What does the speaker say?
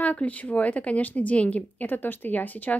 Ключевое — это, конечно, деньги. Это то, что я сейчас